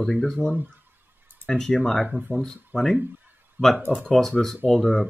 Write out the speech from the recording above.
Closing this one, and here my iconfonts running, but of course with all the